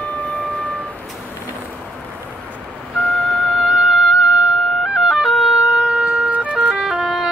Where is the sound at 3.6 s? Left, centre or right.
Right.